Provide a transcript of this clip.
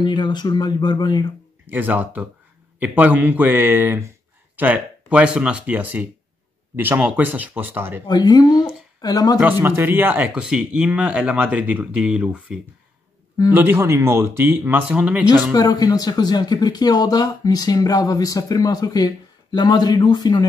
Nera, la ciurma di Barba Nera. Esatto. E poi comunque, cioè, può essere una spia, sì. Diciamo, questa ci può stare. Poi Imu è la madre di Luffy. Prossima teoria, ecco sì, Im è la madre di Luffy. Lo dicono in molti, ma secondo me Io spero che non sia così, anche perché Oda mi sembrava avesse affermato che la madre di Luffy non